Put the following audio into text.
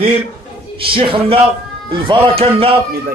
Ccix-nneɣ, lbaraka-nneɣ.